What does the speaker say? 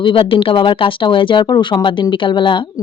রবিবার দিনকা বাবার কাজটা হয়ে যাওয়ার পর ও সোমবার দিন বিকালবেলা।